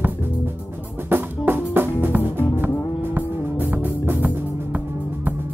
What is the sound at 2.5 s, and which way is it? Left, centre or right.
Music, right.